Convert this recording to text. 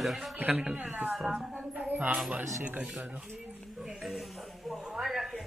निकल निकल। हाँ बस ये कट कर दो।